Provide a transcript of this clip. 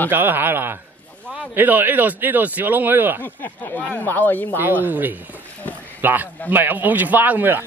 搞一下啦！呢度小窿喺度啦。已經冇啊，已經冇啊！嗱，唔係好似花咁嘅啦。